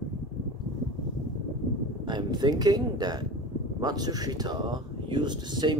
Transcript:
I'm thinking that Matsushita used the same